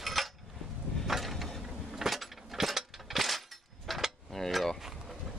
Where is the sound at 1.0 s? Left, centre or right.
Centre.